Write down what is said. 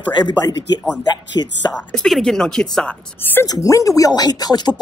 For everybody to get on that kid's side. Speaking of getting on kids' sides, since when do we all hate college football?